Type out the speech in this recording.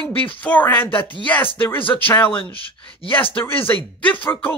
Beforehand that yes, there is a challenge. Yes, there is a difficult